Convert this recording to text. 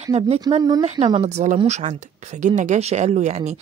إحنا بنتمنوا ان إحنا ما نتظلموش عندك. فجه النجاشي قال له يعني.